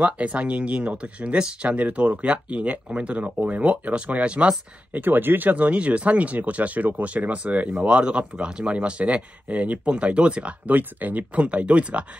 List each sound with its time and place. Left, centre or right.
0.0 s speech: right
1.4 s speech: right
1.8 s speech: right
4.9 s speech: right
10.7 s speech: right